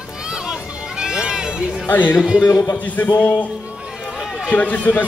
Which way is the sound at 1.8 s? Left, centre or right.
Left.